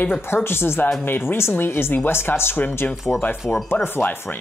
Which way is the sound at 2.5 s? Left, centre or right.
Left.